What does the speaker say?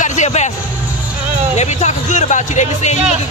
Got to tell Pastor. They be talking good about you. They be saying you looking